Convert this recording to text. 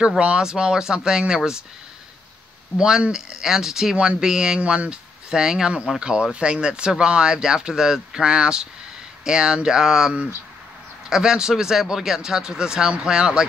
Roswell or something. There was one entity, one being, one thing, I don't want to call it a thing, that survived after the crash and eventually was able to get in touch with his home planet. Like,